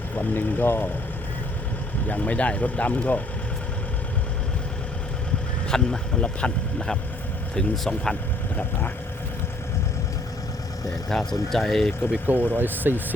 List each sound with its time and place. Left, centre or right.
0.2 s speech: left
2.0 s speech: left
5.6 s speech: centre
10.8 s speech: centre
12.2 s speech: right